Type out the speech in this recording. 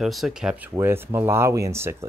Tosa kept with Malawian cichlids.